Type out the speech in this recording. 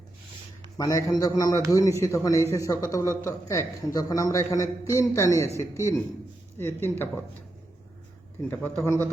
মানে এখানে যখন আমরা 2 নিচ্ছি তখন এইচ এর সহগ কত বলতো? 1। যখন আমরা এখানে তিনটা নিয়েছি, তিন, এই তিনটা পদ, তখন কত?